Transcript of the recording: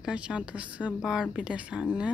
Makyaj çantası Barbie desenli.